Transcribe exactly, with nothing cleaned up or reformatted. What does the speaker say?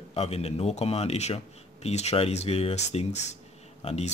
Having the no command issue, please try these various things and these.